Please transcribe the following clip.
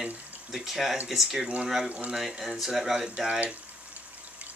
The cat, I guess, scared one rabbit one night, and so that rabbit died.